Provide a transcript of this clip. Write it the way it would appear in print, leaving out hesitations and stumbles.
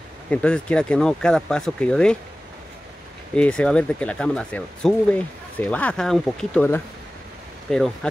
Entonces, quiera que no, cada paso que yo dé, se va a ver de que la cámara se sube, se baja un poquito, ¿verdad? Pero